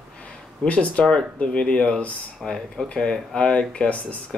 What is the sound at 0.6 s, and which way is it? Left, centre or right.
Speech, left.